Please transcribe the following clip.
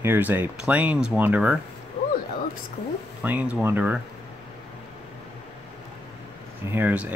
Here's a Plains Wanderer. Ooh, that looks cool. Plains Wanderer. And here's